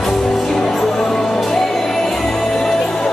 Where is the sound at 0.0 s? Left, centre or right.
Centre.